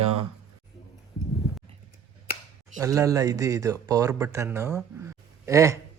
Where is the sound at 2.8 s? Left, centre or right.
Centre.